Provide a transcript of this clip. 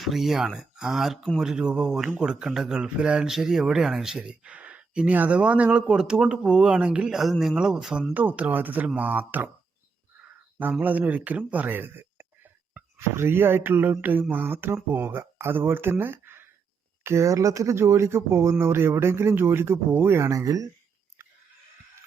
Free ആണ്. ആർക്കും ഒരു രൂപ പോലും കൊടുക്കേണ്ട, ഗൾഫിലായാലും ശരി എവിടെയാണെങ്കിലും ശരി. ഇനി അഥവാ നിങ്ങൾ കൊടുത്തുകൊണ്ട് പോവുകയാണെങ്കിൽ അത് നിങ്ങളെ സ്വന്തം ഉത്തരവാദിത്തത്തിൽ മാത്രം, നമ്മളതിനൊരിക്കലും പറയരുത്. ഫ്രീ ആയിട്ടുള്ളിടത്ത് മാത്രം പോവുക. അതുപോലെ തന്നെ കേരളത്തിൽ ജോലിക്ക് പോകുന്നവർ എവിടെയെങ്കിലും ജോലിക്ക് പോവുകയാണെങ്കിൽ.